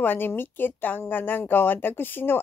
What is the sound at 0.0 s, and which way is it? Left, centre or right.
Speech, left.